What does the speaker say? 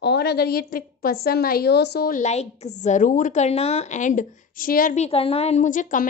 और अगर ये ट्रिक पसंद आई हो सो लाइक ज़रूर करना एंड शेयर भी करना एंड मुझे कमेंट।